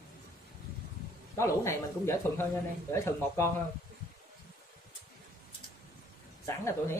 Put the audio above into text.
Có lũ này mình cũng dễ thuần hơn nha anh em, dễ thuần một con hơn. Sẵn là tụi này.